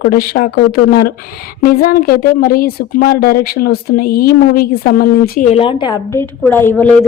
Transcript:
కూడా షాక్ అవుతున్నారు. నిజానికైతే మరి సుకుమార్ డైరెక్షన్లో వస్తున్న ఈ మూవీకి సంబంధించి ఎలాంటి అప్డేట్ కూడా ఇవ్వలేదు.